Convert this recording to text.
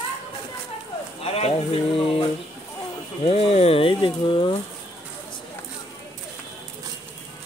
তাহির, হ্যাঁ এই দেখো।